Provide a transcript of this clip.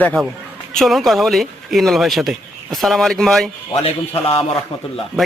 দেখাবো। চলুন কথা বলি ইনাল ভাইয়ের সাথে। আসসালামু আলাইকুম ভাই। ওয়ালাইকুম সালাম রহমতুল্লাহ। ভাই।